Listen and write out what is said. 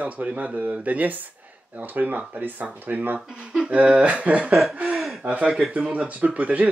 Entre les mains d'Agnès, entre les mains, pas les seins, entre les mains, afin qu'elle te montre un petit peu le potager.